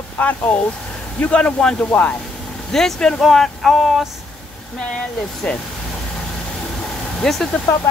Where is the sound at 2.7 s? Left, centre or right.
Centre.